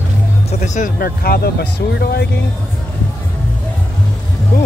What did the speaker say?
So this is Mercado Bazurto, I think. Ooh,